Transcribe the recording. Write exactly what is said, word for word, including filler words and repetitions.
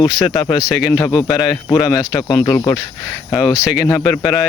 উঠছে। তারপরে সেকেন্ড হাফও প্রায় পুরো ম্যাচটা কন্ট্রোল কর, সেকেন্ড হাফের প্রায়।